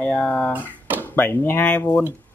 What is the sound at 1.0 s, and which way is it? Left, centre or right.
Speech, left.